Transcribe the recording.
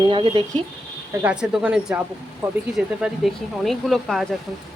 আগে দেখি গাছের দোকানে যাব, কবে কি যেতে পারি দেখি, অনেকগুলো কাজ এখন।